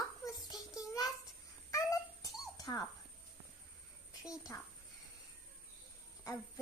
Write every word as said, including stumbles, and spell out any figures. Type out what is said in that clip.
Was taking rest on a treetop. Treetop. A